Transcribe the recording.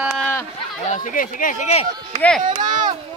Oh, sige, sige, sige. Sige.